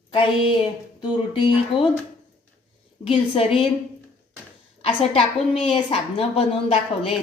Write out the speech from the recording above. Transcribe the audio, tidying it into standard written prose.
काही तुरटी, ग्लिसरीन असं टाकून मी हे साबणं बनवून दाखवले.